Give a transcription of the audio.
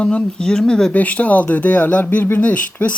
20 ve 5'te aldığı değerler birbirine eşit ve